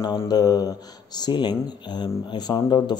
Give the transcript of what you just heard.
On the ceiling, I found out the